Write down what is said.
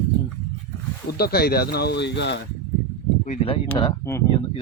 ಉದ್ದಕಾಯಿ ಇದೆ, ಅದು ನಾವು ಈಗ ಕುಯ್ದಿಲ್ಲ ಈ ಥರ.